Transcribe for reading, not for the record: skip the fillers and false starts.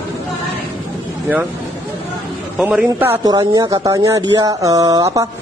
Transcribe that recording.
Ya. Pemerintah aturannya katanya dia apa?